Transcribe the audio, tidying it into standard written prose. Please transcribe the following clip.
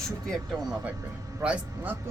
সুতি একটা ওড়না থাকবে। প্রাইস মাত্র।